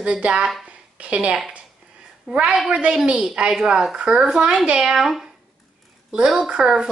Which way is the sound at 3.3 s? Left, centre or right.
Centre.